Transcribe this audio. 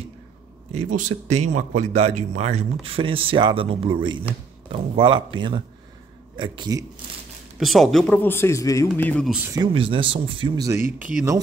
E aí você tem uma qualidade de imagem muito diferenciada no Blu-ray, né? Então vale a pena aqui. Pessoal, deu para vocês verem aí o nível dos filmes, né? São filmes aí que não